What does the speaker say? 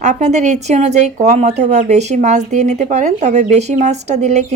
আপনাদের ইচ্ছে অনুযায়ী কম অথবা বেশি মাছ দিয়ে নিতে পারেন, তবে বেশি মাছটা দিলে